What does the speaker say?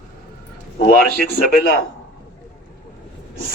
वार्षिक सभेला.